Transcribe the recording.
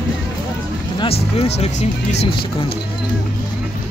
15 хвилин 47 8 секунд.